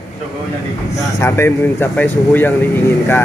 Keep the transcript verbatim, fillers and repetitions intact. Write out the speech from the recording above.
Suhu yang diinginkan. Sampai mencapai suhu yang diinginkan.